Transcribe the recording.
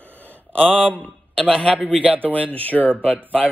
Am I happy we got the win? Sure, but 5